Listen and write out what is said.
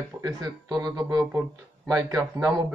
Jestli tohle to bylo pod Minecraft na mobil.